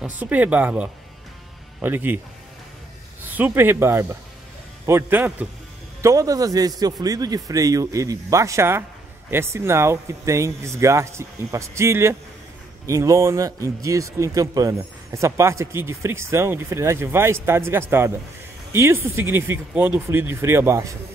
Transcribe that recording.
Uma super rebarba, ó. Olha aqui. Super rebarba. Portanto, todas as vezes que seu fluido de freio ele baixar, é sinal que tem desgaste em pastilha, em lona, em disco, em campana. Essa parte aqui de fricção, de frenagem, vai estar desgastada. Isso significa quando o fluido de freio abaixa.